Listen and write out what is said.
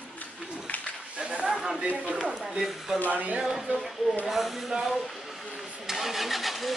हाँ, लेबर लानी।